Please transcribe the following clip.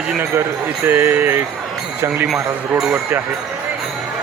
नगर इथे जंगली महाराज रोडवरती आहे.